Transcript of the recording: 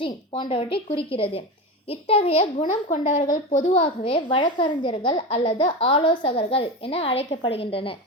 போன்றவற்றை குறிக்கிறது. இத்தகைய குணம் கொண்டவர்கள் பொதுவாகவே வழக்கறிஞர்கள் அல்லது ஆலோசகர்கள் என அழைக்கப்படுகின்றனர்.